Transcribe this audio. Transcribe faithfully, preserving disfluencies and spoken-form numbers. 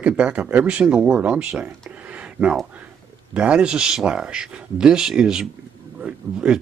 Can back up every single word I'm saying. Now, that is a slash. This is, it